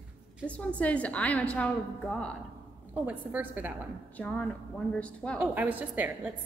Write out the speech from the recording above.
This one says, I am a child of God. Oh, what's the verse for that one? John 1 verse 12. Oh, I was just there. Let's